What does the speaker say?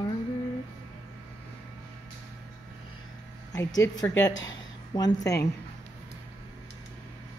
I did forget one thing.